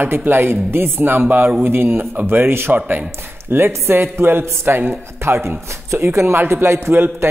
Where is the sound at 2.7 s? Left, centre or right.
Right.